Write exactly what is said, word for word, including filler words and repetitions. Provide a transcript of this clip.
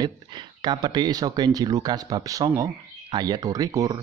Kapethik saka Injil Lukas bab sanga ayat likur.